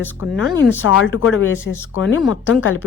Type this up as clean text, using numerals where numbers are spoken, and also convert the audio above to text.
వేసుకున్నాను. నేను సాల్ట్ కూడా వేసేసుకొని మొత్తం కలిపి.